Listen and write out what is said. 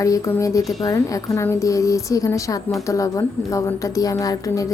বাড়িয়ে কমিয়ে দিতে পারেন। এখন আমি দিয়ে দিয়েছি এখানে স্বাদ মতো লবণ। লবণটা দিয়ে আমি আরেকটু নেড়ে